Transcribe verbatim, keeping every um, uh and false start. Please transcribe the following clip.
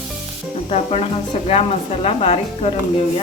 आता आपण हा सगळा मसाला बारीक करून घेऊया.